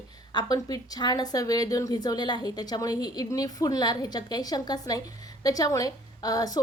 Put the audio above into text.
आपण पीठ छान असं वेळ देऊन भिजवलेलं आहे, त्याच्यामुळे ही इडली फुलणार ह्याच्यात काही शंकाच नाही. त्याच्यामुळे.